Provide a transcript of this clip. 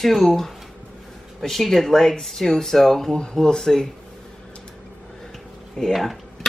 Two, but she did legs too, so we'll see. Yeah.